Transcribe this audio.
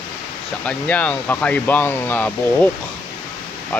Sa kanyang kakaibang buhok.